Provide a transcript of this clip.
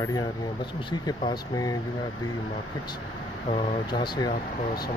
गाड़ियाँ आ रही हैं, बस उसी के पास में you have the markets जहाँ से आप।